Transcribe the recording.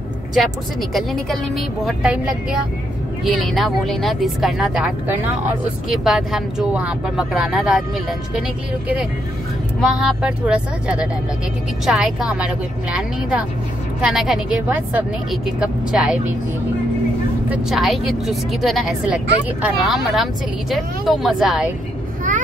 जयपुर से निकलने निकलने में ही बहुत टाइम लग गया, ये लेना वो लेना, दिस करना दैट करना। और उसके बाद हम जो वहाँ पर मकराना राज में लंच करने के लिए रुके थे, वहाँ पर थोड़ा सा ज़्यादा टाइम लग गया क्योंकि चाय का हमारा कोई प्लान नहीं था। खाना खाने के बाद सबने एक एक कप चाय भी पी ली। तो चाय की चुस्की तो है ना, ऐसे लगता है कि आराम आराम से ली जाए तो मज़ा आए।